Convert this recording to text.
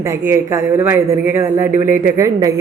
ഉണ്ടാക്കി കഴിക്കാം. അതേപോലെ വഴുതനങ്ങയൊക്കെ നല്ല അടിപൊളിയായിട്ടൊക്കെ ഉണ്ടാക്കി.